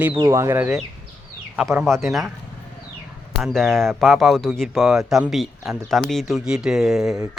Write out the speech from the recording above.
பூ வாங்குறாரு. அப்புறம் பார்த்தீங்கன்னா அந்த பாப்பாவை தூக்கிட்டு தம்பி, அந்த தம்பியை தூக்கிட்டு.